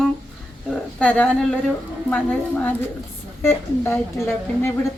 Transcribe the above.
തരാനുള്ളൊരു മനസ്സ് ഉണ്ടായിട്ടില്ല. പിന്നെ ഇവിടെ.